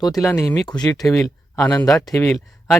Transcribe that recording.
तो तिला नेहमी खुशीत ठेवील, आनंदात ठेवील. आणि.